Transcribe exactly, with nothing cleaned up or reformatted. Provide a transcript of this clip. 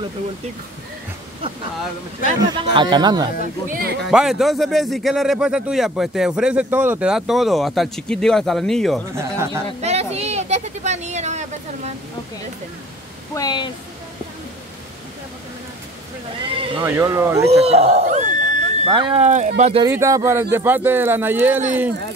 Le pegó el tico. A Canana. Vale, entonces, Bessy, ¿qué es la respuesta tuya? Pues te ofrece todo, te da todo, hasta el chiquito, digo, hasta el anillo. Pero sí, de este tipo de anillo no voy a pensar más. Ok. Pues. No, yo lo le echo aquí. Vaya, baterita para, de parte de la Nayeli.